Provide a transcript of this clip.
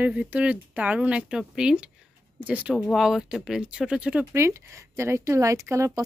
ভিতরে দারুণ একটা print, just wow একটা প্রিন্ট, ছোট ছোট প্রিন্ট। যারা একটু লাইট কালার।